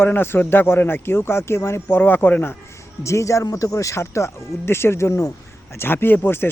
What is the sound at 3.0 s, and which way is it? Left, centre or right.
Speech, left.